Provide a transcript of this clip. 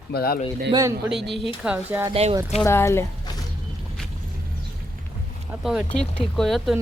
બસ હાલો, એ બેન પડી ગઈ, શીખાવશે આ ડ્રાઈવર થોડા હાલે. આ તો હવે ઠીક ઠીક કોઈ હતું.